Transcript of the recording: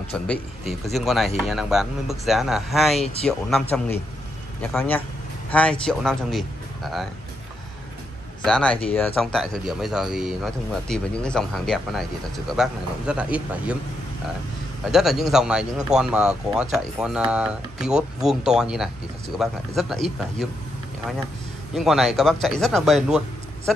Chuẩn bị thì riêng con này thì em đang bán với mức giá là 2.500.000 nha các bác nhá, 2.500.000. Đấy. Giá này thì trong tại thời điểm bây giờ thì nói chung là tìm được những cái dòng hàng đẹp này thì thật sự các bác này nó cũng rất là ít và hiếm. Đấy. Và nhất là những dòng này, những cái con mà có chạy con kiosk vuông to như này thì thật sự các bác này rất là ít và hiếm nha các bác nhá. Những con này các bác chạy rất là bền luôn, rất.